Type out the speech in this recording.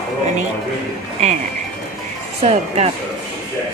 อันนี้ เสิร์ฟกับ